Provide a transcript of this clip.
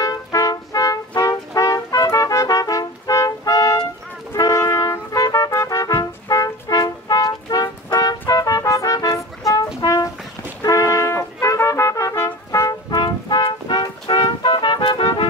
(no speech)